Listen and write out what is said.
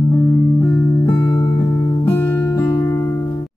(no speech)